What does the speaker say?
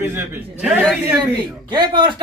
Jai BJP, Jai power.